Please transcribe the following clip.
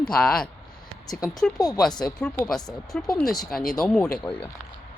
밭 지금 풀 뽑았어요. 풀 뽑았어요. 풀 뽑는 시간이 너무 오래 걸려.